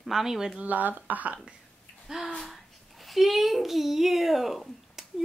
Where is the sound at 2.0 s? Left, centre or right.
Centre.